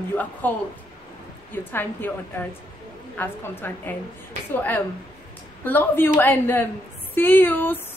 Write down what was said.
You are called. Your time here on earth has come to an end. So love you and see you.